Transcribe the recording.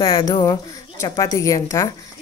ಅದು ಚಪಾತಿಗೆ ಅಂತ.